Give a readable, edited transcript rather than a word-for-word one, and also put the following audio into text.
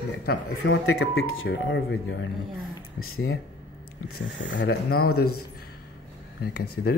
Yeah, come, if you want to take a picture or a video, I know. Yeah. You see? It's inside. هلا now there's, you can see there.